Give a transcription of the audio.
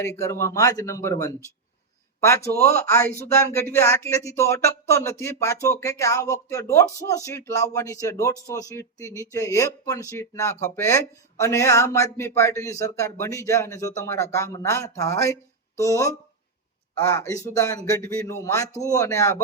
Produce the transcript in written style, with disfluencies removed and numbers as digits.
કરવામાં જ નંબર 1 છે. પાછો આ ઈસુદાન ગઢવી આટલેથી તો અટકતો નથી, પાછો કે આ વખતે 150 સીટ લાવવાની છે, 150 સીટ થી નીચે એક પણ સીટ ના ખપે અને આમ આદમી પાર્ટીની સરકાર બની જાય અને જો તમારા કામ ના થાય તો આ ઈસુદાન ગઢવીનું માથું અને આ.